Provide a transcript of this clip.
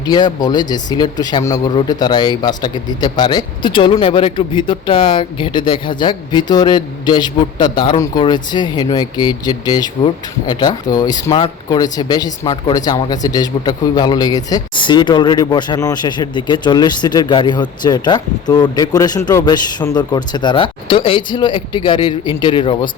Idea বলে যে Sylhet two Shyamnagar রুটে তারা এই বাসটাকে দিতে পারে। তো চলুন এবার একটু ভিতরটা ঘেটে দেখা যাক। ভিতরে ড্যাশবোর্ডটা দারুণ করেছে, হিনো 8 যে ড্যাশবোর্ড, এটা তো স্মার্ট করেছে, বেশ স্মার্ট করেছে। আমার কাছে ড্যাশবোর্ডটা খুবই ভালো লেগেছে। সিট অলরেডি বসানো শেষের দিকে, 40 সিটের গাড়ি হচ্ছে এটা। তো ডেকোরেশনটাও বেশ সুন্দর করছে তারা। তো এই ছিল একটি গাড়ির ইন্টেরিয়র অবস্থা।